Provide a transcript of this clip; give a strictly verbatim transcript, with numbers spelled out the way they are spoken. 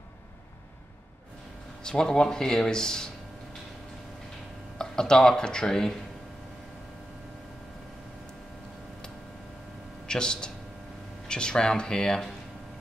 So what I want here is a darker tree just, just round here.